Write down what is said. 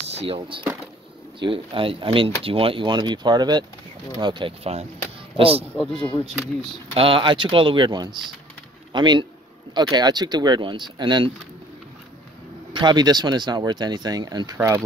Sealed. Do you? I mean, do you want to be part of it? Sure. Okay, fine. Oh, these are weird CDs. I took all the weird ones. I mean, okay, I took the weird ones, and then probably this one is not worth anything, and probably.